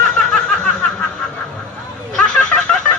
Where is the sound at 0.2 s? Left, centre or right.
Centre.